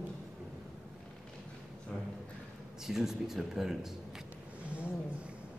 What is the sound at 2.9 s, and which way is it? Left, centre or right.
Speech, centre.